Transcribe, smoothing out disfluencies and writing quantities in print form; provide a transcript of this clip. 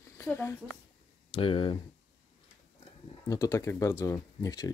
Co tam coś? No to tak jak bardzo nie chcieli.